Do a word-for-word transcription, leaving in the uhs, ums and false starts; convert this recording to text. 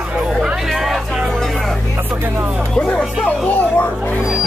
When there was no war!